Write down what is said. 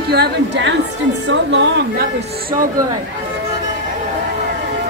You haven't danced in so long. That was so good.